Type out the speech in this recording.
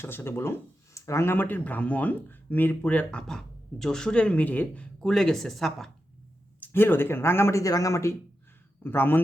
সাথে সাথে বলুন। রাঙ্গামাটির ব্রাহ্মণ মিরপুরের আপা, যশোরের মীরের কুলে গেছে ছাপা। হ্যালো, দেখেন রাঙ্গামাটিতে রাঙ্গামাটি, ব্রাহ্মণ।